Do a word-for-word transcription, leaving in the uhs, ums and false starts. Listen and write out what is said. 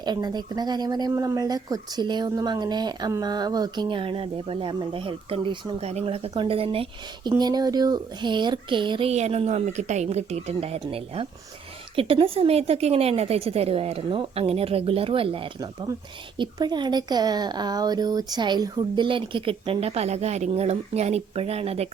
എണ്ണ തേക്കുന്ന കാര്യം പറയുമ്പോൾ നമ്മളുടെ കൊച്ചിലെ ഒന്നും അങ്ങനെ അമ്മ വർക്കിംഗ് ആണ്, അതേപോലെ അമ്മയുടെ ഹെൽത്ത് കണ്ടീഷനും കാര്യങ്ങളൊക്കെ കൊണ്ട് തന്നെ ഇങ്ങനെ ഒരു ഹെയർ കെയർ ചെയ്യാനൊന്നും അമ്മയ്ക്ക് ടൈം കിട്ടിയിട്ടുണ്ടായിരുന്നില്ല. കിട്ടുന്ന സമയത്തൊക്കെ ഇങ്ങനെ എണ്ണ തേച്ച് തരുമായിരുന്നു, അങ്ങനെ റെഗുലറും അല്ലായിരുന്നു. അപ്പം ഇപ്പോഴാണ് ആ ഒരു ചൈൽഡ്ഹുഡിൽ എനിക്ക് കിട്ടേണ്ട പല കാര്യങ്ങളും ഞാൻ ഇപ്പോഴാണ് അത്.